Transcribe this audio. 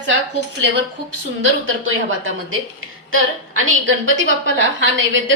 खूप फ्लेवर खूप सुंदर उतरतो ह्या भातामध्ये. तर आणि गणपती बाप्पाला हा नैवेद्य.